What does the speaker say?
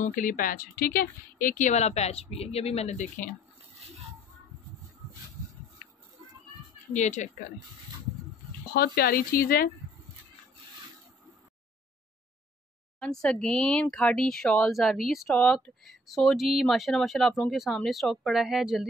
के लिए पैच है, ठीक है। एक ये वाला पैच भी है, ये भी मैंने देखे हैं, ये चेक करें, बहुत प्यारी चीज़ है। Once again khadi shawls are restocked. So जी माशाल्लाह माशाल्लाह आप लोगों के सामने स्टॉक पड़ा है, जल्दी।